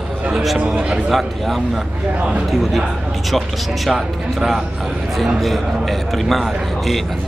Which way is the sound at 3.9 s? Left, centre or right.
Centre.